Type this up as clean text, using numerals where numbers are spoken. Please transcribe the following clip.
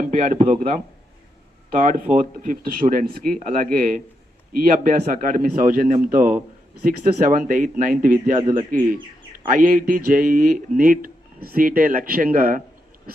Olympiad programme third, fourth, fifth స్టూడెంట్స్కి, అలాగే ఈ అభ్యాస అకాడమీ సౌజన్యంతో sixth, seventh, eighth, ninth విద్యార్థులకి IIT, JEE, neat సీటే లక్ష్యంగా.